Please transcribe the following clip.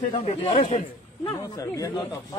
Arrest him. No, sir, we are not.